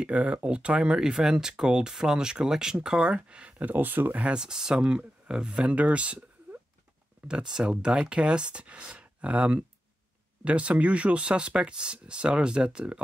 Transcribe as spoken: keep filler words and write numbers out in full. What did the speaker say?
Uh, old-timer event called Flanders Collection Car that also has some uh, vendors that sell diecast. Um, there's some usual suspects, sellers that